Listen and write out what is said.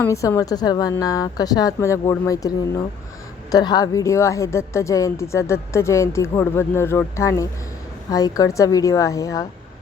स्वामी समर्थ सर्वांना. कशा आहात माझ्या गोड मैत्रिणींनो? तर हा व्हिडिओ आहे दत्त जयंतीचा. दत्त जयंती, घोडबंदर रोड, ठाणे. हा इकडचा व्हिडिओ आहे हा.